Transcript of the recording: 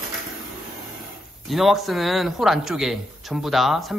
이너왁스는 홀 안쪽에 전부 다